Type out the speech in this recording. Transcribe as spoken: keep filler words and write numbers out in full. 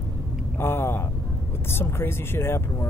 Uh, some crazy shit happened where.